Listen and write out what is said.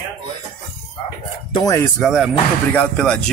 Então é isso, galera. Muito obrigado pela dica.